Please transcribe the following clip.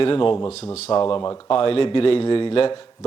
Olmasını sağlamak, aile bireyleriyle.